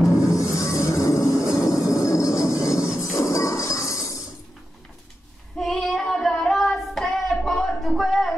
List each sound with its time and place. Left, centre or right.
0.2 s music: left
1.6 s train: left
3.2 s a sound: left
5.6 s child singing: centre